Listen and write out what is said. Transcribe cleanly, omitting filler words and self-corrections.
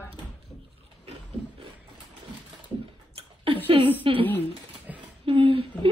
That shit stink.